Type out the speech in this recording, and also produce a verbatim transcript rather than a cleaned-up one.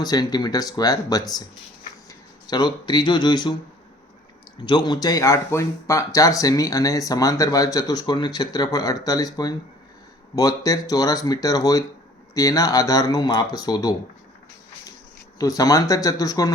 Centimetre square બચશે. ચલો, ત્રીજો જોઈશું. જો ઊંચાઈ આઠ પોઈન્ટ ચાર સેમી અને સમાંતર બાજુ ચતુષ્કોણનું ક્ષેત્રફળ અડતાલીસ પોઈન્ટ બોતેર ચોરસ મીટર હોય, તેના આધારનું માપ શોધો. તો સમાંતર ચતુષ્કોણનું.